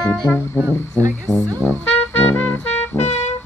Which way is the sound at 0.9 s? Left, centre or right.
Right.